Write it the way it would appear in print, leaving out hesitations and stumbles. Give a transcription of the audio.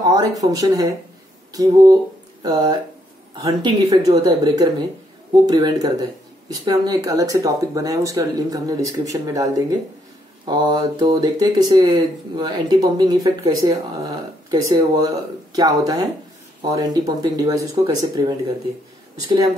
और एक फंक्शन है कि वो हंटिंग इफेक्ट जो होता है ब्रेकर में वो प्रिवेंट करता है। इस पे हमने एक अलग से टॉपिक बनाया है, उसका लिंक हमने डिस्क्रिप्शन में डाल देंगे। और तो देखते हैं कैसे anti pumping effect कैसे वो क्या होता है और anti pumping device उसको कैसे प्रिवेंट करती है। उसके लिए हम।